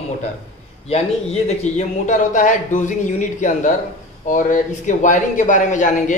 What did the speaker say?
Motor. यानी ये देखिए, ये मोटर होता है डोजिंग यूनिट के अंदर, और इसके वायरिंग के बारे में जानेंगे।